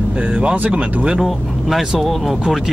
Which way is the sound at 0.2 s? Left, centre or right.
Right.